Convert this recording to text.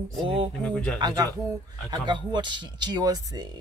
Oh, Nimekuja, anga who, anga who, what she was.